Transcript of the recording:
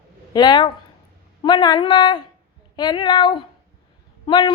แล้วมันหันมาเห็นเรา มัน